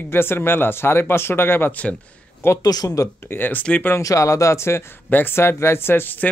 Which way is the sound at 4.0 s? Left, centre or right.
Left.